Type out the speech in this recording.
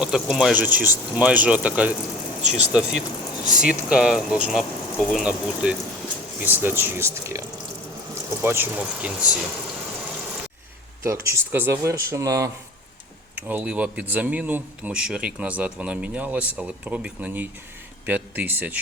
Отаку майже така чиста сітка повинна бути після чистки. Побачимо в кінці. Так, чистка завершена. Олива під заміну, тому що рік назад вона мінялась, але пробіг на ній 5000.